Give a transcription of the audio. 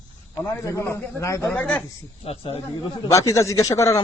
বাকি যা জিজ্ঞাসা করার।